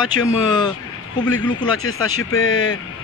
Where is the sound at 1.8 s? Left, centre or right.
Left.